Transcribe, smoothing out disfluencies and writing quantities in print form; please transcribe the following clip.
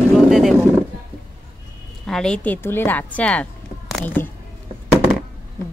রোদে দেব। আর এই তেঁতুলের আচার, এই যে।